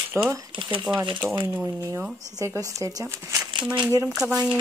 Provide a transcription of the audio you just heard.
Efe bu arada oyun oynuyor. Size göstereceğim. Hemen yarım kalan.